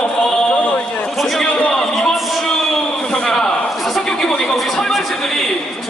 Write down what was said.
더 중요한 건 이번 주 경기가 5경기 보니까 우리 선발진들이.